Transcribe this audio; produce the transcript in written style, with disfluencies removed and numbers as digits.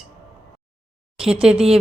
খেতে দিয়ে।